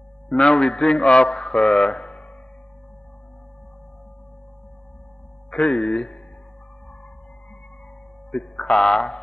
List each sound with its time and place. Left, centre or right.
0.3 s a man's voice: left
5.5 s speech: left
8.5 s a man's voice: left